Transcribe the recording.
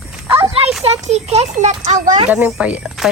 Oh, I said chickens, not ours. Daming.